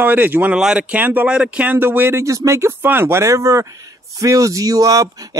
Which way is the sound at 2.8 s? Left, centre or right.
Right.